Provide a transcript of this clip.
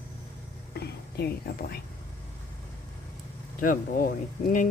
There you go, boy. Good boy.